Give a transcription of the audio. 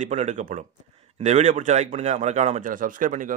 மதிப்பெண் எடுக்கப்படும். இந்த வீடியோ பிடிச்சா லைக் பண்ணுங்கள், மறக்காம நம்ம சேனல் சப்ஸ்கிரைப் பண்ணிக்கோங்க.